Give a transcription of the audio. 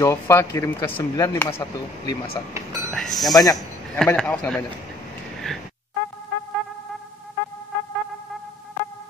Jova kirim ke 95151. Yang banyak, awas nggak banyak.